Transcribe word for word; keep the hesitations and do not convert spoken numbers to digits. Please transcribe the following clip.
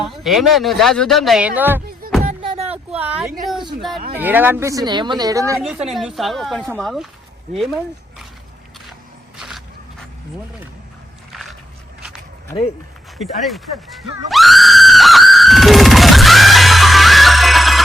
ఏం లేదు, నువ్వు దా చూద్దాం దా, ఏందో. అనిపిస్తుందన్న నాకు ఆడనే ఉందన్న. ఏడ కనిపిస్తుంది? ఏముంది? ఏడుంది? నేను చూస్తా, నేను చూస్తా, ఒక్క నిమిషం ఆగు. ఏమైంది? అరే ఇటు, అరే ఇటు.